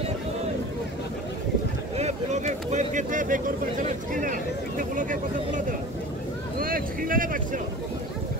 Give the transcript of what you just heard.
Bloger ko'payib ketdi, bekor bachalar chiqinglar. Bitta bloger bo'lsa bo'ladi. Chiqinglar bacha.